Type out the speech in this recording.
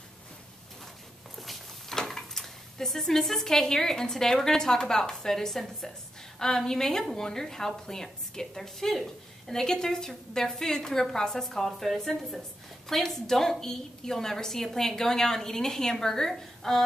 This is Mrs. K here, and today we're going to talk about photosynthesis. You may have wondered how plants get their food, and they get their food through a process called photosynthesis. Plants don't eat. You'll never see a plant going out and eating a hamburger.